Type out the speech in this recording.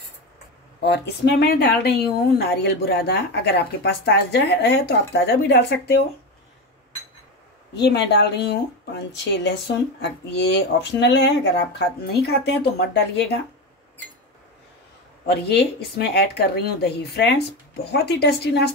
और इसमें मैं डाल रही हूँ नारियल बुरादा। अगर आपके पास ताज़ा है तो आप ताज़ा भी डाल सकते हो। ये मैं डाल रही हूँ 5-6 लहसुन, ये ऑप्शनल है, अगर आप नहीं खाते हैं तो मत डालिएगा। और ये इसमें ऐड कर रही हूँ दही। फ्रेंड्स, बहुत ही टेस्टी नाश्ता।